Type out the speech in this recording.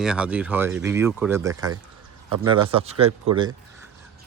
নিয়ে হাজির হয়, রিভিউ করে দেখায়। আপনারা সাবস্ক্রাইব করে।